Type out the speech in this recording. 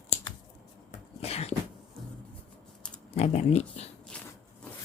ค่ะ ได้แบบนี้